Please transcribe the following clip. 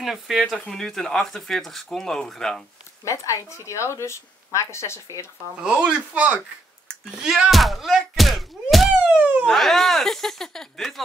47 minuten en 48 seconden over gedaan. Met eindvideo, dus maak er 46 van. Holy fuck! Ja, lekker! Woe! Yes! Dit